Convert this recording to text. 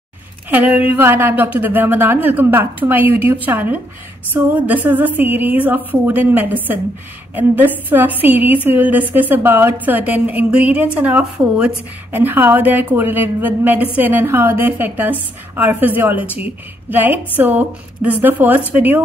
Hello everyone, I'm Dr. Divya Madaan. Welcome back to my YouTube channel. So this is a series of food and medicine. In this series, we will discuss about certain ingredients in our foods and how they are correlated with medicine and how they affect us, our physiology, right? So this is the first video.